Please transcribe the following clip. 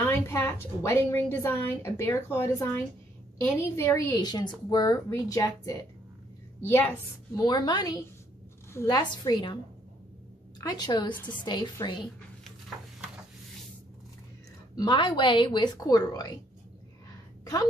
9 patch, a wedding ring design, a bear claw design. Any variations were rejected. Yes, more money, less freedom. I chose to stay free. My way with corduroy. Come